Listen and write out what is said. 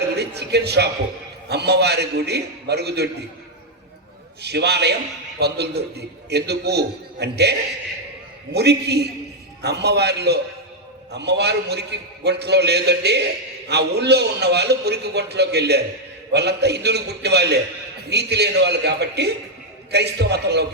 గుడి chicken shop, అమ్మవారి గుడి మరుగుదొడ్డి, శివాలయం పందుల దొడ్డి. ఎందుకు అంటే మురికి అమ్మవారిలో, అమ్మవారు మురికి గుంటలో లేదండి, ఆ ఊళ్ళో ఉన్న వాళ్ళు మురికి గుంటలోకి వెళ్ళారు. వాళ్ళంతా హిందువులు పుట్టిన వాళ్ళే, నీతి లేని వాళ్ళు కాబట్టి క్రైస్తవ మతంలోకి.